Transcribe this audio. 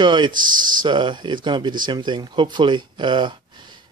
Sure it's gonna be the same thing. Hopefully.